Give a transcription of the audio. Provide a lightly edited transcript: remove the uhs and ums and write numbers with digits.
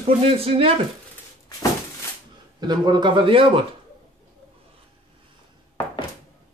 Putting this in the oven. And I'm going to cover the other one.